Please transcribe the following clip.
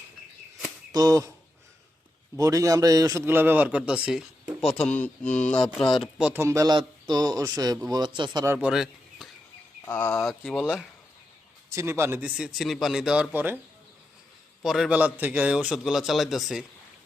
তো বোর্ডিংয়ে আমরা এই ওষুধগুলো ব্যবহার করতেছি। আপনার প্রথম বেলা তো বাচ্চা ছাড়ার পরে কি বলে চিনি পানি দিছি। চিনি পানি দেওয়ার পরে পরের বেলার থেকে এই ওষুধগুলো চালাইতেছি।